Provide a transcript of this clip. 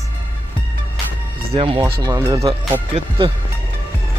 Bizda ham mashina mana bu yerda qolib ketdi.